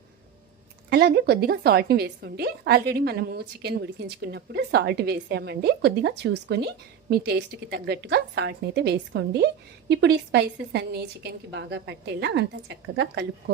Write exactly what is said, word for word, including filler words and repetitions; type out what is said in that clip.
అలాగే కొద్దిగా సాల్ట్ని వేసుకోండి. ఆల్రెడీ మనము చికెన్ ఉడికించుకున్నప్పుడు సాల్ట్ వేసామండి. కొద్దిగా చూసుకొని మీ టేస్ట్కి తగ్గట్టుగా సాల్ట్ని అయితే వేసుకోండి. ఇప్పుడు ఈ స్పైసెస్ అన్నీ చికెన్కి బాగా పట్టేలా అంతా చక్కగా కలుపుకో.